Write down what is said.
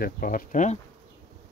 Departe.